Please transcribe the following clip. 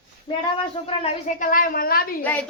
મેડામાં છોકરા નવી સાયકલ લાવે, મને લાવી. લે.